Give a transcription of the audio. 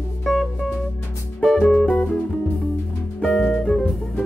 (no speech)